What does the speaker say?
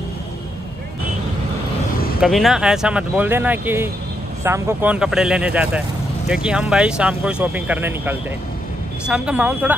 कभी ना ऐसा मत बोल देना कि शाम को कौन कपड़े लेने जाता है, क्योंकि हम भाई शाम को ही शॉपिंग करने निकलते हैं। शाम का माहौल थोड़ा